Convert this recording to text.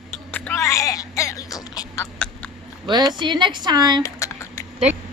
We'll see you next time.